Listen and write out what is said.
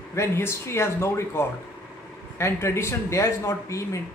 When history has no record and tradition dares not peep